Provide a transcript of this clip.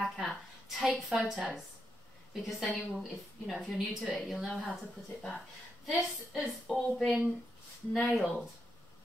Back at. Take photos, because then you will, if you know, if you're new to it, you'll know how to put it back. This has all been nailed.